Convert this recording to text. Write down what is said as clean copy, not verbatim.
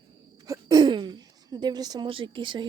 Дивлюся, може, якийсь огірок.